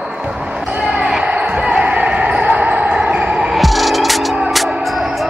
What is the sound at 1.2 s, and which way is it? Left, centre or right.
Basketball bounce, centre.